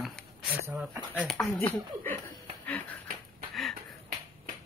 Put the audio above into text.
Salah. Anjing.